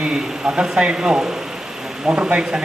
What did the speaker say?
ఈ అదర్ సైడ్లో motor bikes.